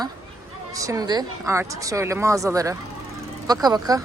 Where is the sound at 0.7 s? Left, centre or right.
Centre.